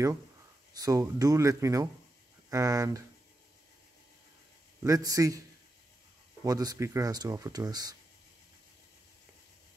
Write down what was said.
So do let me know, and let's see what the speaker has to offer to us.